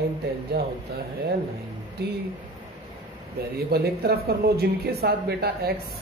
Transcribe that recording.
10 जा होता है 90। वेरिएबल एक तरफ कर लो, जिनके साथ बेटा x।